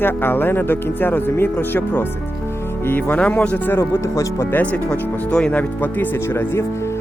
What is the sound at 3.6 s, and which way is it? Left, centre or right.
Speech, left.